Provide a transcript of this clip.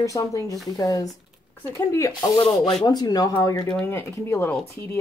Or something, just because it can be a little, like, once you know how you're doing it, it can be a little tedious.